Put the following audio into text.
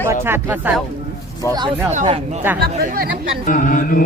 บ่ชัดว่าสั่น บอกเป็นแนวทางเนาะ จ้ะ รับเรื่อยๆน้ำกัน